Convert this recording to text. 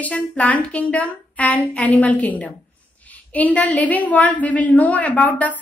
Plant kingdom and animal kingdom. In the living world, we will know about the